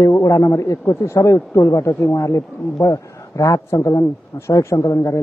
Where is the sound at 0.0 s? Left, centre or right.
Left.